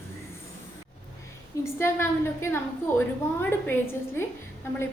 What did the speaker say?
ഇൻസ്റ്റാഗ്രാമിലൊക്കെ നമുക്ക് ഒരുപാട് പേജസിൽ നമ്മൾ.